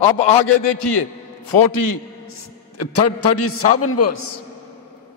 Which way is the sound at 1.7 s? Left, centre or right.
Left.